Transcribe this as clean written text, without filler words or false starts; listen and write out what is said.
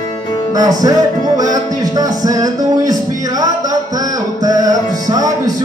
Nasceu poeta, está sendo inspirado até o teto. Sabe-se.